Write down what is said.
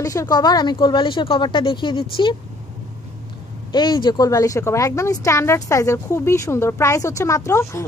বালিশের কভার, আমি কোলবালিশের কভারটা দেখিয়ে দিচ্ছি। এই যে কোলবালিশের কভার, একদম স্ট্যান্ডার্ড সাইজের, খুবই সুন্দর। প্রাইস হচ্ছে মাত্র